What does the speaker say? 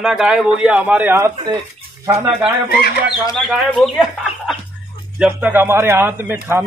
खाना गायब हो गया हमारे हाथ से, खाना गायब हो गया, खाना गायब हो गया। जब तक हमारे हाथ में खाना।